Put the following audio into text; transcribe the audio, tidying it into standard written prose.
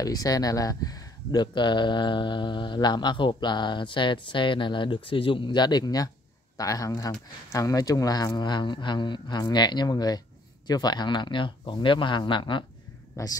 Vì xe này là được làm ác hộp là xe này là được sử dụng gia đình nhá. Tại hàng nói chung là hàng nhẹ nha mọi người, chưa phải hàng nặng nhá. Còn nếu mà hàng nặng á là.